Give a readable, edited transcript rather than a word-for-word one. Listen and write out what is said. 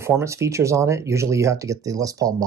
Performance features on it. Usually you have to get the Les Paul.